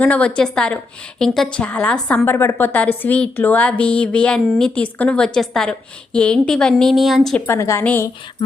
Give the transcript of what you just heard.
వచ్చేస్తారు. ఇంకా చాలా సంబరపడిపోతారు. స్వీట్లు అవి ఇవి అన్నీ తీసుకుని వచ్చేస్తారు. ఏంటివన్నీ అని చెప్పనగానే.